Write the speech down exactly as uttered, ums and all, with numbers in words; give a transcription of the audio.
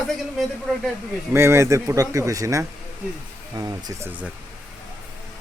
আছে, কিন্তু মেয়েদের প্রোডাক্টটা একটু বেশি। মেয়ে মেয়েদের প্রোডাক্টই বেশি না? জি জি। আচ্ছা আচ্ছা, যাক।